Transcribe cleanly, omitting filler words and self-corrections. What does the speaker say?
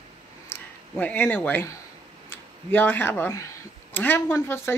Well, anyway, y'all have a wonderful, safe.